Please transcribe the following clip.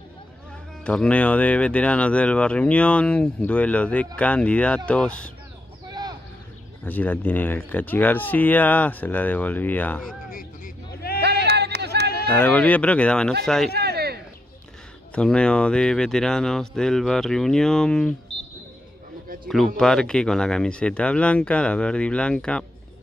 Torneo de veteranos del Barrio Unión, duelo de candidatos. Allí la tiene el Cachi García, se la devolvía. La devolvía, pero quedaba en offside. Torneo de veteranos del Barrio Unión. Club Parque con la camiseta blanca, la verde y blanca.